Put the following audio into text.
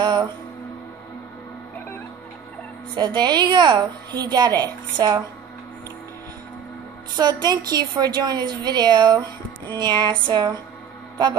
So there you go. You got it. So thank you for joining this video. Yeah, so bye-bye.